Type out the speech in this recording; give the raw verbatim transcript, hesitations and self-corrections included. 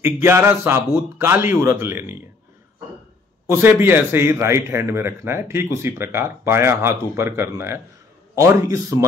ग्यारह साबुत काली उड़द लेनी है, उसे भी ऐसे ही राइट हैंड में रखना है। ठीक उसी प्रकार बायां हाथ ऊपर करना है और इस।